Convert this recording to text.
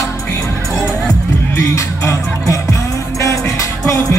Muli ang paanan.